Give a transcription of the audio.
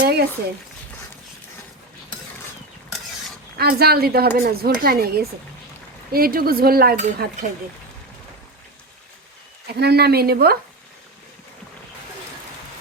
হয়ে গেছে, আর জাল দিতে হবে না, ঝোলটা নিয়ে গেছে। এইটুকু ঝোল লাগবে ভাত খাইতে। এখন আমি নামিয়ে নেব।